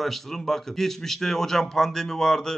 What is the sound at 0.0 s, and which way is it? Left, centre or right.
A man's voice, centre.